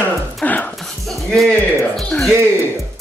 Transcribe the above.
Yeah, yeah.